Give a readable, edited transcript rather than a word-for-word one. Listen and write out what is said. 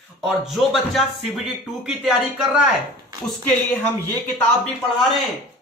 और जो बच्चा CBT 2 की तैयारी कर रहा है उसके लिए हम ये किताब भी पढ़ा रहे हैं।